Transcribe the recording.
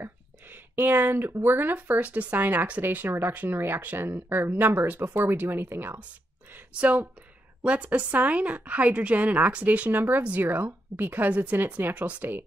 And we're going to first assign oxidation and reduction reaction or numbers before we do anything else. So let's assign hydrogen an oxidation number of 0 because it's in its natural state.